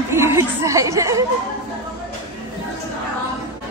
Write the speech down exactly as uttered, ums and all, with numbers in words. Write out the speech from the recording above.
Are you excited?